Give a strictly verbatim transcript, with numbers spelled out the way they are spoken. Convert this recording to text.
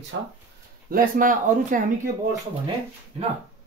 छ। ल, यसमा अरू चाहिँ हामी के पढ्छौँ भने, होइन।